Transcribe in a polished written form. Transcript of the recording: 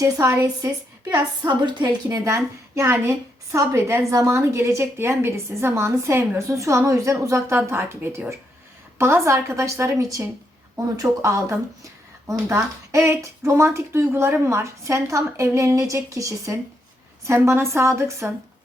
Cesaretsiz, biraz sabır telkin eden, yani sabreden, zamanı gelecek diyen birisi. Zamanı sevmiyorsun. Şu an o yüzden uzaktan takip ediyor. Bazı arkadaşlarım için onu çok aldım. Onu da evet, romantik duygularım var. Sen tam evlenilecek kişisin. Sen bana sadıksın.